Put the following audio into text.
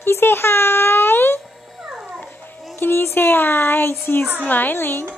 You say hi? Can you say hi? I see you smiling.